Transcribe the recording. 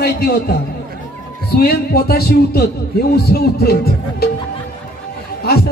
माहिती होता. सुयन पोता शिवतत हे उसवतत. असं.